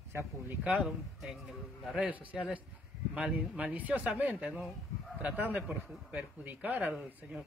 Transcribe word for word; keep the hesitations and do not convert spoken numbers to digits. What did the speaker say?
Se ha publicado en las redes sociales maliciosamente, ¿no?, tratando de perjudicar al señor.